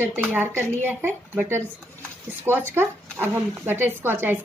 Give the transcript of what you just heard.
तैयार कर लिया है बटर स्कॉच का। अब हम butter scotch ice.